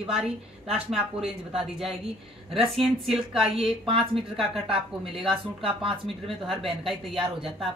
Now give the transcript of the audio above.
बारी, लास्ट में आपको रेंज बता दी जाएगी। रशियन सिल्क का ये 5 मीटर का कट आपको मिलेगा सूट का। 5 मीटर में तो हर बहन का ही तैयार हो जाता है।